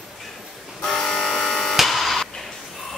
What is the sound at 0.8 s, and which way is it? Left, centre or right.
Electric shaver, centre.